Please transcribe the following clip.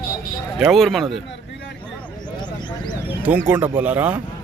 ఏ ఊరు మనది? తుంకుంట బోలారా?